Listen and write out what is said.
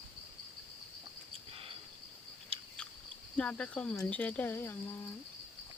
Nó bé không mình chơi đây mà.